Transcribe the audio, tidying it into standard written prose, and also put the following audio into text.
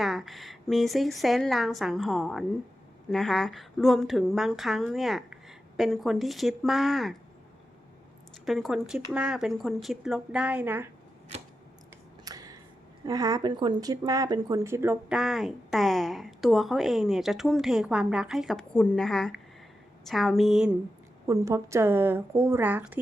มี sixth sense ลางสังหรณ์นะคะ รวมถึงบางครั้งเนี่ยเป็นคนที่คิดมาก เป็นคนคิดมาก เป็นคนคิดลบได้นะ นะคะ เป็นคนคิดมาก เป็นคนคิดลบได้ แต่ตัวเขาเองเนี่ยจะทุ่มเทความรักให้กับคุณนะคะ ชาวมีน คุณพบเจอคู่รักที่